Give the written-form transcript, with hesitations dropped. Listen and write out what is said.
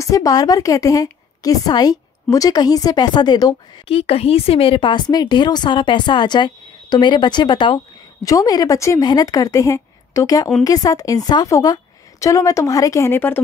उससे बार बार कहते हैं कि साईं मुझे कहीं से पैसा दे दो कि कहीं से मेरे पास में ढेरों सारा पैसा आ जाए। तो मेरे बच्चे बताओ, जो मेरे बच्चे मेहनत करते हैं तो क्या उनके साथ इंसाफ होगा? चलो मैं तुम्हारे कहने पर।